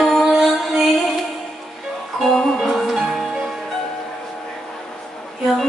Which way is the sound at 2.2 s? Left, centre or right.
Centre.